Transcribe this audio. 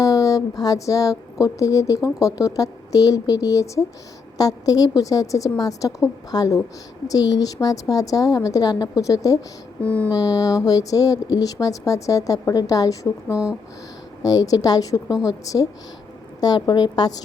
ভাজা করতে গিয়ে দেখুন কতটা তেল বেরিয়েছে, তার থেকেই বোঝা যাচ্ছে যে মাছটা খুব ভালো। যে ইলিশ মাছ ভাজা আমাদের রান্না পুজোতে হয়েছে, ইলিশ মাছ ভাজা, তারপরে ডাল শুকনো, এই যে ডাল শুকনো হচ্ছে, তারপরে পাঁচ।